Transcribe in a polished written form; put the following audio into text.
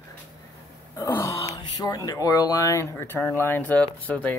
Oh, shorten the oil line, return lines up so they